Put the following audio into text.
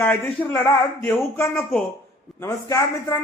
कायदेशीर लढा देऊ का नको? नमस्कार मित्रांनो.